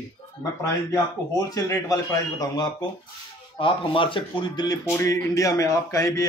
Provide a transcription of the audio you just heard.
मैं प्राइस भी आपको होलसेल रेट वाले प्राइस बताऊंगा आपको। आप हमारे से पूरी दिल्ली, पूरी इंडिया में आप कहीं भी।